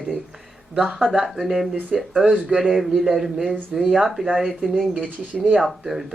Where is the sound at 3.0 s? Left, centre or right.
Centre.